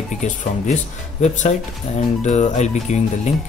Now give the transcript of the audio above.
APKs from this website, and I'll be giving the link.